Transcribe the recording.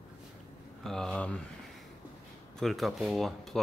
Put a couple